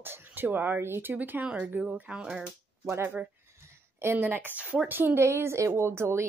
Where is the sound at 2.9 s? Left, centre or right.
Right.